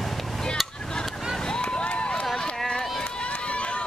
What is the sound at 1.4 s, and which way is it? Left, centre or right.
Run, left.